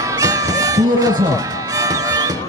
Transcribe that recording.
3-0.